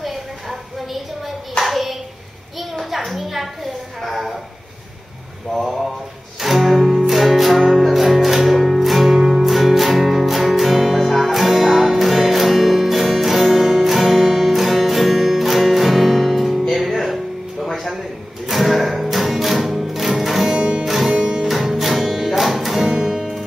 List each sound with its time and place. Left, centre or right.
0.0 s a sound: centre
1.6 s hands: centre
2.8 s a sound: centre
5.5 s a sound: centre
6.4 s music: centre
20.5 s music: right
20.8 s music: centre
21.1 s music: centre
21.5 s music: centre